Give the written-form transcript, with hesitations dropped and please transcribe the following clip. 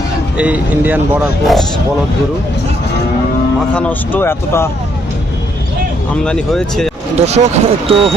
এই Indian border cross বলদ গরু মাথা নষ্ট, এতটা আমদানি হয়েছে। দর্শক একটু।